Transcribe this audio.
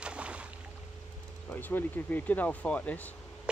But he's really giving me a good old fight, this.